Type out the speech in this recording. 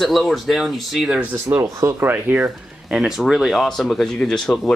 It lowers down, you see there's this little hook right here, and it's really awesome because you can just hook